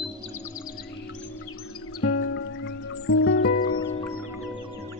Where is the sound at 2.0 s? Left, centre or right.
Left.